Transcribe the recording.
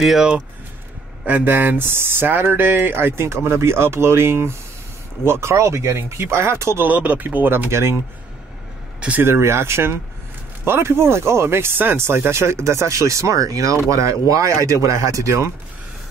Video. And then Saturday, I think I'm gonna be uploading what car I'll be getting. I have told a little bit of people what I'm getting to see their reaction. A lot of people were like, "Oh, it makes sense. Like that's actually smart. You know why I did what I had to do."